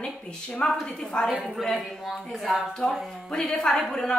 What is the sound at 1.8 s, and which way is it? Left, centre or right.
A woman's voice, centre.